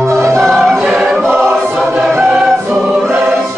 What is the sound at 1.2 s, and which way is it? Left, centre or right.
Choir, right.